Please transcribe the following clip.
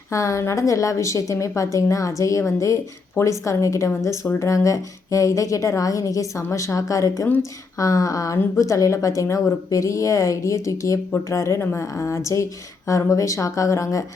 நடந்த எல்லா விஷயத்தையுமே பார்த்தீங்கன்னா அஜயை வந்து போலீஸ்காரங்க கிட்ட வந்து சொல்கிறாங்க. இதை கேட்ட ராகினிக்கு செம்ம ஷாக்காக இருக்குது. அன்பு தலையில் பார்த்தீங்கன்னா ஒரு பெரிய இடியை தூக்கியே போட்டுறாரு நம்ம அஜய். ரொம்பவே ஷாக் ஆகுறாங்க.